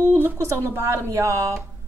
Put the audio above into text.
Look what's on the bottom, y'all.